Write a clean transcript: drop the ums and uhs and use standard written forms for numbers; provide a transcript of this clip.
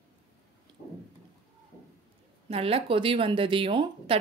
நல்லா கொதி வந்ததையும்.